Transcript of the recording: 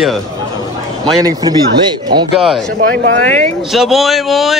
Yeah. My young nigga finna be lit on God. Shaboing boing. Shaboing boing.